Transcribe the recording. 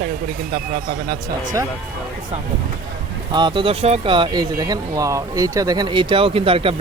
টাকা করে কিন্তু আপনারা পাবেন। আচ্ছা আচ্ছা, তো দর্শক এই যে দেখেন, ওয়াও, এইটা দেখেন, এটাও কিন্তু আরেকটা।